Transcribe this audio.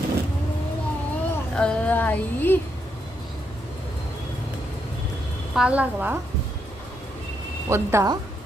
అయ్యి పాలు తాగవా? వద్దా?